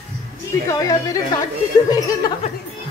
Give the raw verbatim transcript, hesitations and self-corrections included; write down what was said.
दिखाओ यार, मेरे बैग से नहीं करना पड़ेगा।